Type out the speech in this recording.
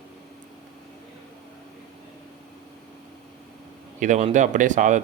இதை வந்து அப்படியே சாதம்.